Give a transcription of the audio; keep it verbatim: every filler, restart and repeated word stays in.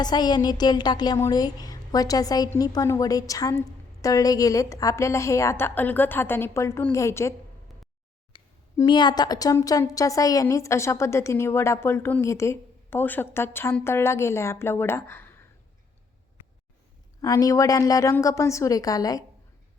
साह्याने तेल टाकल्यामुळे वरच्या साईडनी पण वडे छान तळले गेलेत. आपल्याला हे आता अलगद हाताने पलटून घ्यायचेत. मी आता चमच्याच्या साह्यानेच अशा पद्धतीने वडा पलटून घेते. पाहू शकता, छान तळला गेलाय आपला वडा आणि वड्यांना रंग पण सुरेख आलाय.